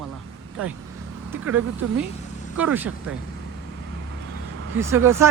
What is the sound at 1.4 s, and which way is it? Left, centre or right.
Speech, right.